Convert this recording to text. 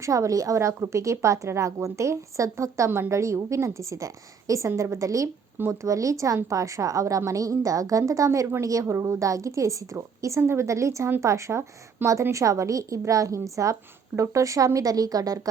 ಶಾವಲಿ ಅವರ ಕೃಪೆಗೆ ಪಾತ್ರರಾಗುವಂತೆ ಸದ್ಭಕ್ತ ಮಂಡಳಿಯು ವಿನಂತಿಸಿದೆ. ಈ ಸಂದರ್ಭದಲ್ಲಿ ಮುತ್ವಲ್ಲಿ ಚಾಂದ್ ಪಾಷಾ ಅವರ ಮನೆಯಿಂದ ಗಂಧದ ಮೆರವಣಿಗೆ ಹೊರಡುವುದಾಗಿ ತಿಳಿಸಿದರು. ಈ ಸಂದರ್ಭದಲ್ಲಿ ಚಾಂದ್ ಪಾಷಾ, ಮದನ್ ಶಾವಲಿ, ಇಬ್ರಾಹಿಂ ಸಾಬ್, ಡಾಕ್ಟರ್ ಶಾಮೀದ್ ಅಲಿ ಕಡರ್ಕರ್.